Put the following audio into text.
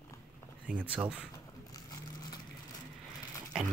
thing itself. And